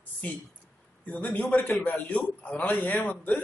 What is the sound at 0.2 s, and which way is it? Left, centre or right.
A man's voice, left.